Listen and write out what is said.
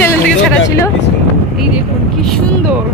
Channel থেকে ছাড়া ছিল। এই দেখুন কি সুন্দর।